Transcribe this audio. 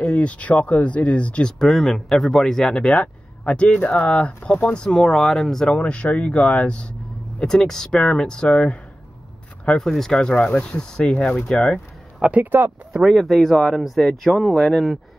It is chockers, it is just booming. Everybody's out and about. I did pop on some more items that I want to show you guys. It's an experiment, so hopefully this goes all right. Let's just see how we go. I picked up three of these items. They're John Lennon.